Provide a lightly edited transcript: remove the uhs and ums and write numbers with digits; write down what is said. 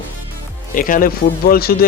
এখানে ফুটবল শুধু